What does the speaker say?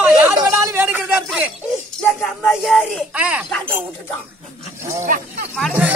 யார் வேணாலும் வேணுங்கிற நேரத்துக்கு. எங்க அம்மா ஏறி கண்டை விட்டுட்டான்.